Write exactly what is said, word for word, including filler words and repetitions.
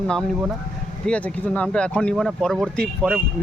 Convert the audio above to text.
নাম নিব না, ঠিক আছে, কিন্তু নামটা এখন নিব না, পরবর্তী পরে।